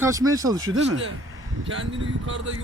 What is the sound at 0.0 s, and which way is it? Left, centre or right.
Speech, centre.